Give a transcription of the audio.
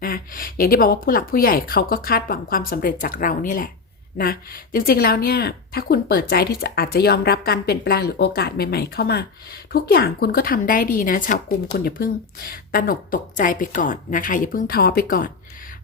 นะอย่างที่บอกว่าผู้หลักผู้ใหญ่เขาก็คาดหวังความสำเร็จจากเรานี่แหละนะจริงๆแล้วเนี่ยถ้าคุณเปิดใจที่จะอาจจะยอมรับการเปลี่ยนแปลงหรือโอกาสใหม่ ๆ เข้ามา ทุกอย่างคุณก็ทำได้ดีนะ ชาวกุมภ์คุณอย่าเพิ่งตระหนกตกใจไปก่อนนะคะ อย่าเพิ่งท้อไปก่อน